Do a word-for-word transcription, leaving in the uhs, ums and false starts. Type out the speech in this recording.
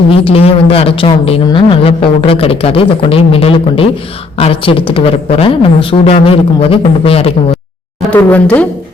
வீட்லேயே வந்து அரைச்சோம் அப்படின்னம்னா நல்லா பவுடராக கிடைக்காது. இதை கொண்டு போய் மில்லில் கொண்டு போய் அரைச்சி எடுத்துகிட்டு வர போகிறேன். நம்ம சூடாகவே இருக்கும்போதே கொண்டு போய் அரைக்கும் போது தூள் வந்து.